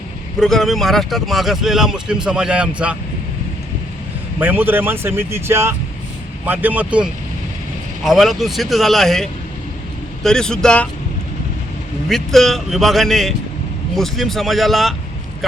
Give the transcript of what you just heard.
पुरोगामी महाराष्ट्रात मागासलेला मुस्लिम समाज आहे आमचा. महमूद रहमान समितीच्या माध्यमातून अहवालातून सिद्ध झालं आहे, तरीसुद्धा वित्त विभागाने मुस्लिम समाजाला.